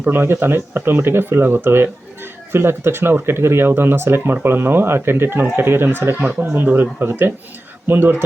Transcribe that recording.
ಸಂಪೂರ್ಣವಾಗಿ ತಾನೇ ಆಟೋಮೆಟಿಕ್ಕಾಗಿ ಫಿಲ್ ಆಗುತ್ತವೆ. ಫಿಲ್ ಆಗಿದ ತಕ್ಷಣ ಅವ್ರ ಕೆಟಗರಿ ಯಾವುದನ್ನು ಸೆಲೆಕ್ಟ್ ಮಾಡ್ಕೊಳ್ಳೋಣ ನಾವು. ಆ ಕ್ಯಾಂಡಿಡೇಟ್ನ ಒಂದು ಕೆಟಗರಿಯನ್ನು ಸೆಲೆಕ್ಟ್ ಮಾಡ್ಕೊಂಡು ಮುಂದುವರಿಬೇಕಾಗುತ್ತೆ. ಮುಂದುವರೆದ.